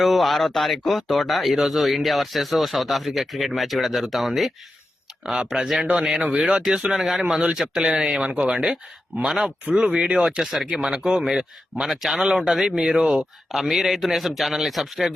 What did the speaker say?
6వ తారీఖు తోట. ఈ రోజు India versus South Africa cricket match కూడా జరుగుతా ఉంది. ప్రజెంట్ నేను వీడియో తీస్తున్నాను కానీ మందులు చెప్తలేనని ఏమనుకోకండి. మన ఫుల్ వీడియో వచ్చేసరికి మనకు మన ఛానల్లో ఉంటది. మీరు మీ రైతు నేస్తం ఛానల్ ని సబ్స్క్రైబ్.